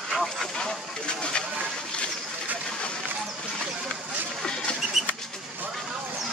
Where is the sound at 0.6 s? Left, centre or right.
Centre.